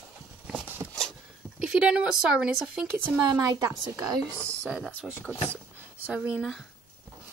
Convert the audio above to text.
If you don't know what siren is, I think it's a mermaid that's a ghost, so that's why she's called Sirena.